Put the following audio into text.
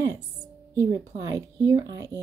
Yes, he replied, "Here I